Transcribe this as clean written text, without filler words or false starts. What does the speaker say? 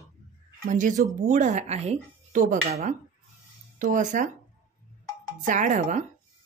म्हणजे जो बूड आहे तो बघावा, तो असा जाड हवा.